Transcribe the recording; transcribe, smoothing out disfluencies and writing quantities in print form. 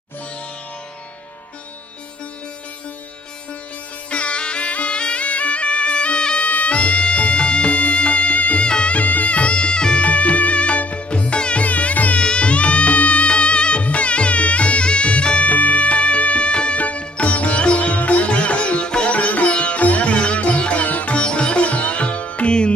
(no speech)